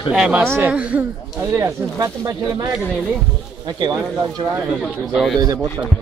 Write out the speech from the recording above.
Ma se Andrea, se sbatte un bacio le macchine lì? Perché quando andavo a gelare, ve lo dovete portare.